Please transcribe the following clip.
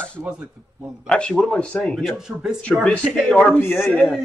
Actually, was like one of the best. Actually, what am I saying? Mitchell Trubisky, Trubisky RPA. Yeah.